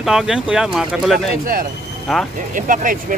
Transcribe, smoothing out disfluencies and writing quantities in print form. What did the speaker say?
Tawag yan, kuya, mga katulad na yun. Sir. Ha? Impact wrench.